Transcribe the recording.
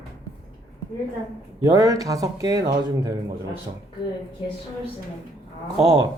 15. 15개 나와주면 되는 거죠. 그렇죠? 그 개수를 쓰는. 아.